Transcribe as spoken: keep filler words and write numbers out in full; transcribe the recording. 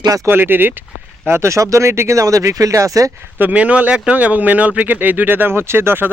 Class কোয়ালিটির ইট। তো সব ধরনের ইটই কিন্তু আমাদের ব্রিকফিল্ডে আছে। তো ম্যানুয়াল এক নং এবং ম্যানুয়াল ব্রিকেট এই দুইটার দাম হচ্ছে দশ হাজার।